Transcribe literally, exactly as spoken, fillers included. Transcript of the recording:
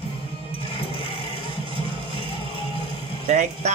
できた。